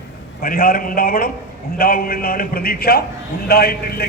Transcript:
പരിഹാരം ഉണ്ടാവണം, ഉണ്ടാവുമെന്നാണ് പ്രതീക്ഷ. ഉണ്ടായിട്ടില്ല.